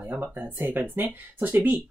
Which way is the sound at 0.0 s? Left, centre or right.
Right.